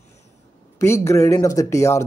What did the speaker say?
Peak gradient of the TR.